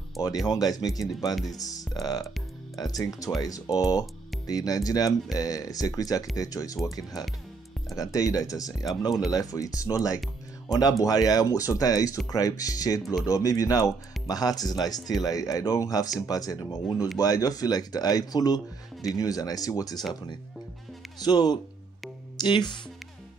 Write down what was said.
Or the hunger is making the bandits think twice, or the Nigerian security architecture is working hard. I can tell you that I'm not going to lie for you. It's not like under Buhari, sometimes I used to cry, shed blood, or maybe now my heart is like still. I don't have sympathy anymore. Who knows? But I just feel like I follow the news and I see what is happening. So if